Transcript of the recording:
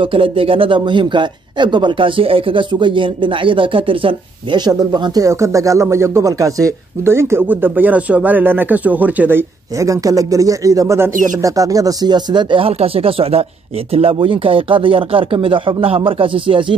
Kale deegaanada muhiimka ee gobolkaasi ay kaga sugan yihiin dhinacyada ka tirsan beesha Dhulbahante ee ka dagaalamaya gobolkaasi, muddooyinka ugu dambeeyana Somaliland kasoo horjeeday heeganka la geliyey ciidamadan iyo dhaqdhaqaaqyada siyaasadeed ee halkaasi ka socda iyo tillaabooyinka ay qaadayaan qaar ka mid a xubnaha markaasi siyaasiyiin.